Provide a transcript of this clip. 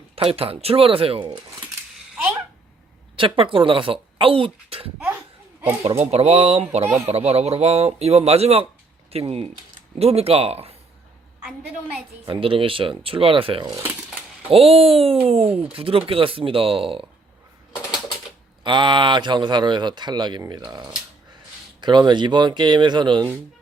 타이탄 출발하세요. 책 밖으로 나가서 아웃. 빰빠라밤 빠라밤 빠라밤 빠라바라바라밤. 이번 마지막 팀 누굽니까? 안드로메지. 안드로메션 출발하세요. 오, 부드럽게 갔습니다. 아, 경사로에서 탈락입니다. 그러면 이번 게임에서는